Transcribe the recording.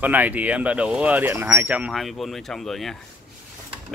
Con này thì em đã đấu điện 220V bên trong rồi nha.